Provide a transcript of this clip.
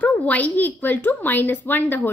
அப்புறம் y equal to minus 1 the whole.